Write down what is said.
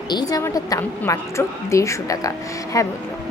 এই জামাটার দাম মাত্র 150 টাকা। হ্যাঁ বন্ধুরা।